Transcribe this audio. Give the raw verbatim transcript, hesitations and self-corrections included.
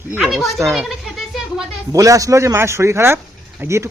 কি অবস্থা। আমি বলছিলাম এখানে খেতে এসেছি আর ঘুমাতে এসেছি। বলে আসলো যে মায়ের শরীর খারাপ, গিয়ে একটু।